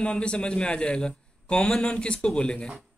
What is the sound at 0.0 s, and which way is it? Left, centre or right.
A man's voice, left.